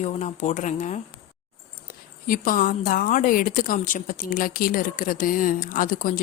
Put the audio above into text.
நான் போடுறேங்க. இப்போ அந்த ஆடை எடுத்து காமிச்சேன் பார்த்தீங்களா, கீழே இருக்கிறது, அது கொஞ்சம்.